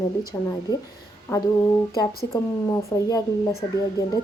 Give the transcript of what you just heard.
ಚೆನ್ನಾಗಿ. ಅದು capsicum fry ಆಗಲಿಲ್ಲ ಸರಿಯಾಗಿ ಅಂದರೆ.